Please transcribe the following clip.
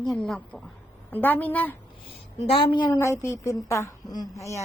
Yan lang po. Ang dami na. Ang dami niya na naipipinta. Ayan.